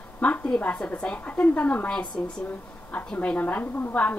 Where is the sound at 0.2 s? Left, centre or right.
Centre.